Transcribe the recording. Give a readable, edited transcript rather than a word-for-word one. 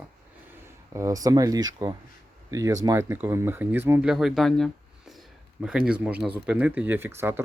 Саме ліжко є з маятниковим механізмом для гойдання. Механізм можна зупинити, є фіксатор.